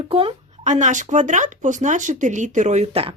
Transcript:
А наш квадрат позначити літерою Т.